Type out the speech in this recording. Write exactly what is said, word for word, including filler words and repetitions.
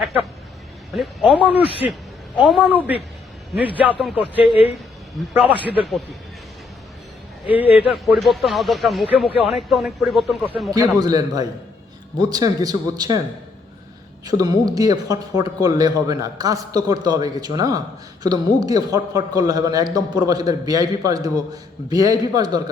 একটা মানে অমানসিক, অমানবিক নির্যাতন করছে এই প্রবাসীদের প্রতি। এই এটার পরিবর্তন হওয়া দরকার। মুখে মুখে অনেক তো অনেক পরিবর্তন করছেন, মুখে না। কি বুঝলেন ভাই? বুঝছেন কিছু? বুঝছেন? শুধু মুখ দিয়ে ফটফট করলে হবে না, কাজ তো করতে হবে কিছু না। শুধু মুখ দিয়ে ফটফট করলে হবে না। একদম প্রবাসীদের ভিআইপি পাস দেবো, ভিআইপি পাস দরকার।